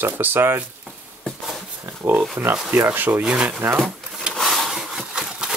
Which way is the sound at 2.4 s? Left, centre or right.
Right.